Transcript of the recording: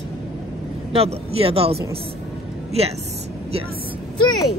No, yeah, those ones. Yes, yes. 3.